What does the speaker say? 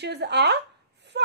Are.